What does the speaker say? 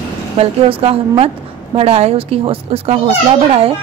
बल्कि उसका हिम्मत बढ़ाए, उसका हौसला बढ़ाए।